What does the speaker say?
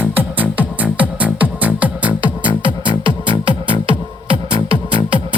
(no speech)